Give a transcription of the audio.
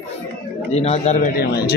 जी नाजदार बैठे हमारे।